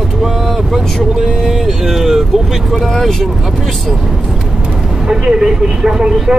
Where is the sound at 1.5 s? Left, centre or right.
Centre.